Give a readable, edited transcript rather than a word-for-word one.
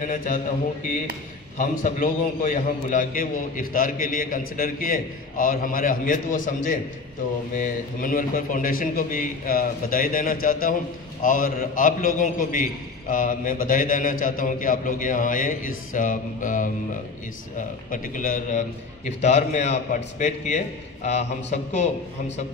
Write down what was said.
कहना चाहता हूँ कि हम सब लोगों को यहाँ बुला के वो इफ्तार के लिए कंसिडर किए और हमारे अहमियत वो समझें, तो मैं human welfare foundation को भी बधाई देना चाहता हूँ और आप लोगों को भी मैं बधाई देना चाहता हूँ कि आप लोग यहाँ आए, इस पर्टिकुलर इफ्तार में आप पार्टिसिपेट किए। हम सबको।